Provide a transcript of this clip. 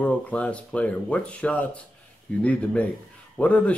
World-class player. What shots do you need to make? What are the